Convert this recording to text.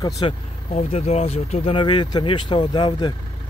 Kad se ovde dolazi, otuda ne vidite ništa odavde.